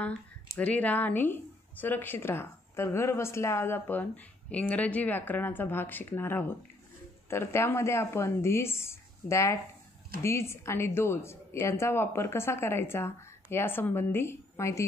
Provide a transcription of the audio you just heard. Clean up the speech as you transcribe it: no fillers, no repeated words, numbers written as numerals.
घरी राहा आणि सुरक्षित राहा. तर घर बसल्या आज आपण इंग्रजी व्याकरणाचा भाग शिकणार आहोत. तर त्यामध्ये आपण this, that, these आणि दोज यांचा वापर कसा करायचा यासंबंधी माहिती.